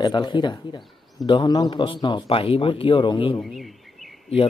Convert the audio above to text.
এডাল শিৰা। 10 নং প্ৰশ্ন, পাহিবোৰ কিয় ৰঙীন? ইয়াৰ